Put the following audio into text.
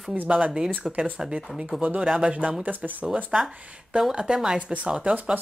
Perfumes baladeiros, que eu quero saber também, que eu vou adorar, vai ajudar muitas pessoas, tá? Então, até mais, pessoal. Até os próximos.